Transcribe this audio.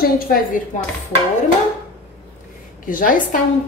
A gente vai vir com a forma, que já está.